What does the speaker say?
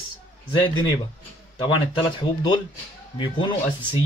زائد دينيبا. طبعا الثلاث حبوب دول بيكونوا أساسيين.